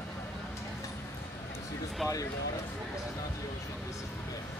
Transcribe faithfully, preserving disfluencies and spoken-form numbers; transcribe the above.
You see this body of water? This is not the ocean, this is the bay.